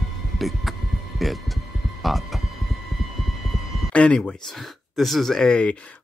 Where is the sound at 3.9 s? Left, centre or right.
Left.